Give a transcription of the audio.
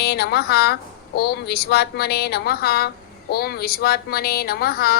नमः. ॐ विश्वात्मने नमः. ॐ विश्वात्मने नमः.